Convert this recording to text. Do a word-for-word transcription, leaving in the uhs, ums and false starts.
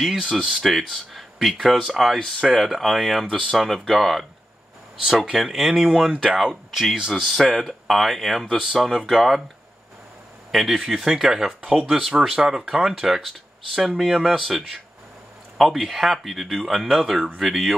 Jesus states, "Because I said I am the Son of God." So can anyone doubt Jesus said, "I am the Son of God"? And if you think I have pulled this verse out of context, send me a message. I'll be happy to do another video.